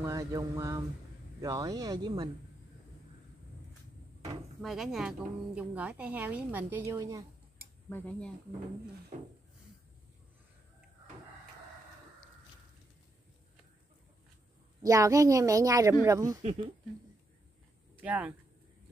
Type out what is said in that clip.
Dùng gỏi với mình. Mời cả nhà cùng dùng gỏi tai heo với mình cho vui nha. Mời cả nhà cùng dùng. Giò cái nghe mẹ nhai rụm rụm. Giòn.